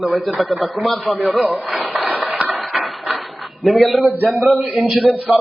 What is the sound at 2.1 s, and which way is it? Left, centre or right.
Music, right.